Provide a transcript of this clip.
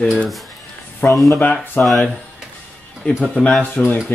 Is from the back side, you put the Masterlink